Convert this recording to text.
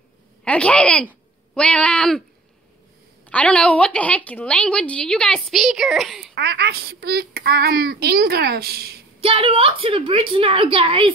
Okay then. Well, I don't know what the heck language you guys speak or... I speak, English. Gotta walk to the bridge now, guys.